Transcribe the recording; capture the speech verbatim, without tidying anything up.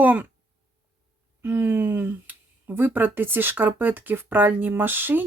Випрати ці шкарпетки в пральній машині.